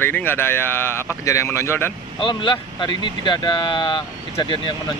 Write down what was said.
Hari ini nggak ada ya apa kejadian yang menonjol dan? Alhamdulillah hari ini tidak ada kejadian yang menonjol.